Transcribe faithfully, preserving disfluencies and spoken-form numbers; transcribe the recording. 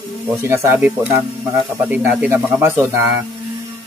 O sinasabi po ng mga kapatid natin ng mga mason na.